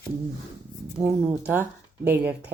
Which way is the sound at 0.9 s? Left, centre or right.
Centre.